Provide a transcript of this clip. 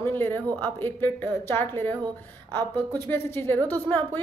ले रहे हो, आप एक प्लेट चाट ले रहे हो, आप कुछ भी ऐसी चीज़ ले रहे हो, तो उसमें आपको।